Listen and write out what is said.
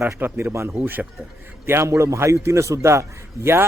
महाराष्ट्रात निर्माण होऊ शकतं. त्यामुळं महायुतीनं सुद्धा या.